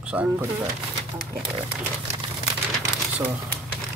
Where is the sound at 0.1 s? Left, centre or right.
Centre.